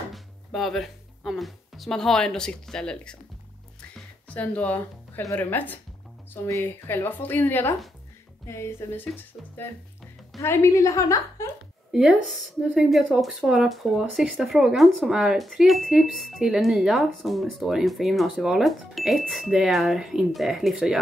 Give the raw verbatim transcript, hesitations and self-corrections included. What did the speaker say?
behöver, ja men, så man har ändå sitt ställe liksom. Sen då själva rummet som vi själva fått inreda. Det är jättemysigt. Så det, det här är min lilla hörna. Yes, nu tänkte jag ta och svara på sista frågan som är tre tips till en nia som står inför gymnasievalet. Ett, det är inte livsavgörande.